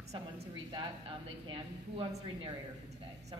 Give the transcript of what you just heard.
Someone to read that, they can. Who wants to read narrator for today? Someone.